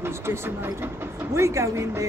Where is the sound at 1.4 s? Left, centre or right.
Right.